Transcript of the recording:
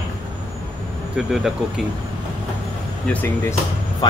To do the cooking using this.